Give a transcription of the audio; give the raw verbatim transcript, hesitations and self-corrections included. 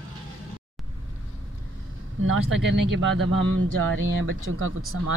नाश्ता करने के बाद अब हम जा रहे हैं बच्चों का कुछ सामान।